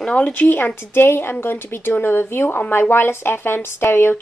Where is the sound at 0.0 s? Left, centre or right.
Left.